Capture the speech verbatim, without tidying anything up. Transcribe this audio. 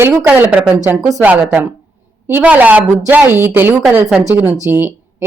తెలుగు కథల ప్రపంచంకు స్వాగతం. ఇవాళ బుజ్జాయి తెలుగు కథల సంచిక నుంచి.